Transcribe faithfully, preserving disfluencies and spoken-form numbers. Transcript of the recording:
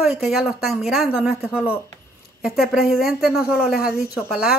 Y que ya lo están mirando. No es que solo este presidente no solo les ha dicho palabras.